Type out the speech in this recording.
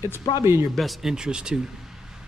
It's probably in your best interest to